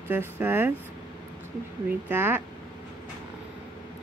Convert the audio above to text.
This says. You can read that.